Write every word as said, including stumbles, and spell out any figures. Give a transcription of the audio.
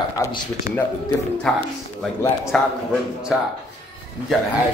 I be switching up with different tops, like laptop, convertible top. You gotta have.